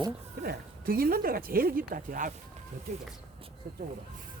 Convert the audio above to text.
그래. 덕 있는 데가 제일 깊다. 저 앞, 저쪽에. 서쪽으로.